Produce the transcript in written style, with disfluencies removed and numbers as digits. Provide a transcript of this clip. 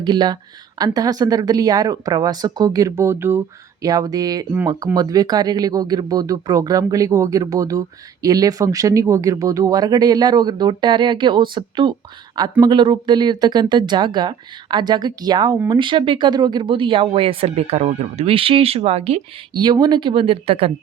ಆಗಿಲ್ಲ. ಅಂತಹ ಸಂದರ್ಭದಲ್ಲಿ ಯಾರು ಪ್ರವಾಸಕ್ಕೆ ಹೋಗಿರ್ಬೋದು, ಯಾವುದೇ ಮದುವೆ ಕಾರ್ಯಗಳಿಗೆ ಹೋಗಿರ್ಬೋದು, ಪ್ರೋಗ್ರಾಮ್ಗಳಿಗೆ ಹೋಗಿರ್ಬೋದು, ಎಲ್ಲೇ ಫಂಕ್ಷನ್ನಿಗೆ ಹೋಗಿರ್ಬೋದು, ಹೊರಗಡೆ ಎಲ್ಲಾರು ಹೋಗಿರ್ಬೋದು. ಒಟ್ಟಾರೆಯಾಗಿ ಅವು ಸತ್ತು ಆತ್ಮಗಳ ರೂಪದಲ್ಲಿ ಇರ್ತಕ್ಕಂಥ ಜಾಗ, ಆ ಜಾಗಕ್ಕೆ ಯಾವ ಮನುಷ್ಯ ಬೇಕಾದರೂ ಹೋಗಿರ್ಬೋದು, ಯಾವ ವಯಸ್ಸಲ್ಲಿ ಬೇಕಾದ್ರೂ ಹೋಗಿರ್ಬೋದು. ವಿಶೇಷವಾಗಿ ಯೌವನಕ್ಕೆ ಬಂದಿರತಕ್ಕಂಥ.